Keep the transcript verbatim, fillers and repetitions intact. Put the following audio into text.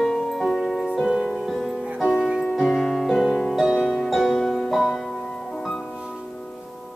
(no speech)